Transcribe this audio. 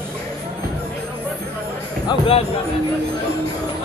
I'm glad you got that.